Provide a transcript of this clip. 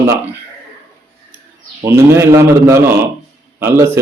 தான். ஒன்றுமே இல்லாமல் இருந்தாலும் நல்ல.